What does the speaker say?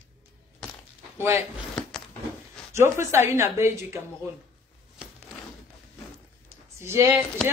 Ouais. J'offre ça à une abeille du Cameroun. J'ai